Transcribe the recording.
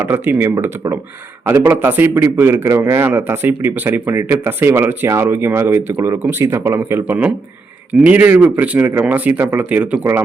அடர்த்தி மேம்படுத்தப்படும். அதுபோல் தசைப்பிடிப்பு இருக்கிறவங்க அந்த தசைப்பிடிப்பை சரி பண்ணிட்டு தசை வளர்ச்சி ஆரோக்கியமாக வைத்துக் கொள்வதற்கும் சீத்தாப்பழம் ஹெல்ப் பண்ணும். நீரிழிவு பிரச்சனை இருக்கிறவங்களாம் சீத்தாப்பழத்தை எடுத்துக்கொள்ளலாம்.